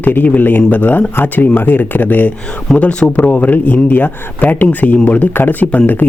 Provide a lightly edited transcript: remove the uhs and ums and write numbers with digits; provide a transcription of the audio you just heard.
தெரியவில்லை என்பதுதான் ஆச்சரியமாக இருக்கிறது. முதல் சூப்பர் ஓவரில் இந்தியா பேட்டிங் செய்யும் பொழுது கடைசி பந்துக்கு